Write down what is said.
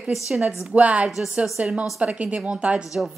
Cristina, desguarde os seus sermãos para quem tem vontade de ouvir.